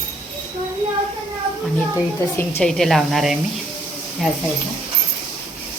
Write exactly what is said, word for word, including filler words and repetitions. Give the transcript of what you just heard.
आणि इथं इथं सिंकच्या इथे लावणार आहे मी ह्या साईडला.